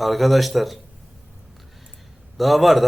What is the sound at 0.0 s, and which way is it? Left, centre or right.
Speech, centre.